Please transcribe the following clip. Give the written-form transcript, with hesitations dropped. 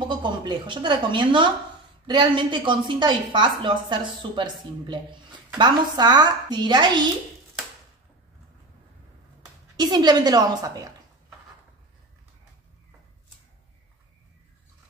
Poco complejo. Yo te recomiendo realmente con cinta bifaz lo vas a hacer súper simple. Vamos a ir ahí y simplemente lo vamos a pegar.